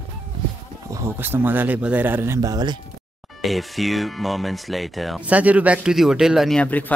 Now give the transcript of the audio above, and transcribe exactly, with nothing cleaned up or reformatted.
ओहो, कस्तो मजाले बजाइरहेको रहेछ बाबाले। A few moments later. साथीहरू, back to the hotel. अनि यहाँ ब्रेकफास्ट।